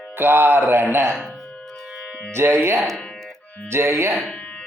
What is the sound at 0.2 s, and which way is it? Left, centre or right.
Speech, right.